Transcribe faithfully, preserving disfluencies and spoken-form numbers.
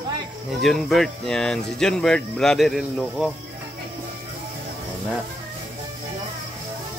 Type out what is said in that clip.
Ni John Bert. Yan. Si John Bert, brother-in-law ko. Ano na.